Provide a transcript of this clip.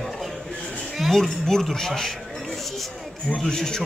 Burdur şiş. Burdur şiş nedir? Burdur şiş çok.